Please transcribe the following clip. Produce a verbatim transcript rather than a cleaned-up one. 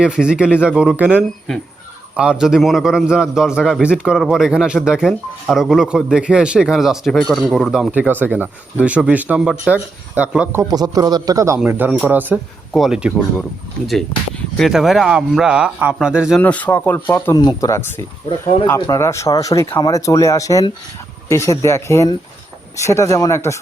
Physically যা গরু কেনেন, আর যদি মনে করেন যে না, দশ জায়গায় ভিজিট করার পর এখানে এসে দেখেন আর ওগুলো খো- দেখে এসে এখানে জাস্টিফাই করেন গরুর দাম ঠিক আছে কিনা। দুইশো বিশ নম্বর ট্যাগ, এক লক্ষ পঁচাত্তর হাজার টাকা দাম নির্ধারণ করা আছে, কোয়ালিটি ফুল গরু। জি ক্রেতা ভাইরা, আমরা আপনাদের জন্য সকল পথ উন্মুক্ত রাখছি। আপনারা সরাসরি খামারে চলে আসেন, এসে দেখেন, সেটা যেমন একটা।